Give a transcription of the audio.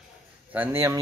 సంధ్యం.